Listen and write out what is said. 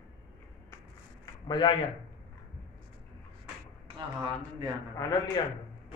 मजा आ गया। हाँ, आनंद ही आनंद। आनंद ही आनंद।